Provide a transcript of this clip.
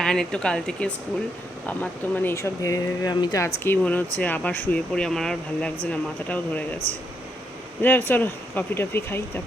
রায়ানের তো কাল থেকে স্কুল। আমার তো মানে এইসব ভেবে ভেবে আমি তো আজকেই মনে হচ্ছে আবার শুয়ে পড়ি, আমার আর ভালো লাগছে না, মাথাটাও ধরে গেছে। যাই হোক চলো কফি টফি খাই, তারপর।